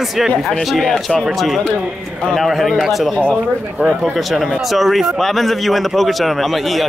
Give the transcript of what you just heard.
We finished eating at Cha for Tea, and now we're heading back to the hall for a poker tournament. So Arif, what happens if you win the poker tournament? I'm gonna eat.